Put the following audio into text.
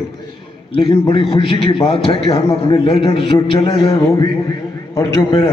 लेकिन बड़ी खुशी की बात है कि हम अपने लेजेंड्स जो चले गए वो भी, और जो मेरे।